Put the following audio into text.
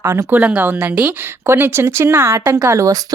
అనుకూలంగా ఉందండి. కొన్ని చిన్న చిన్న ఆటంకాలు వస్తూ